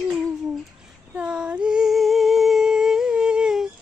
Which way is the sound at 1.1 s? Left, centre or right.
Centre.